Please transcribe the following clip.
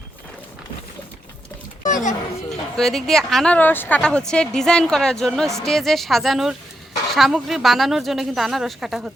তো এদিক দিয়ে আনারস কাটা হচ্ছে ডিজাইন করার জন্য, স্টেজে সাজানোর সামগ্রী বানানোর জন্য কিন্তু আনারস কাটা হচ্ছে।